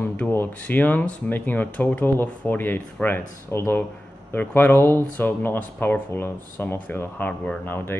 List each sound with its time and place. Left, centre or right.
0.3 s speech: left